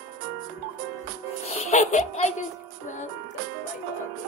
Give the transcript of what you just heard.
I just love because I love.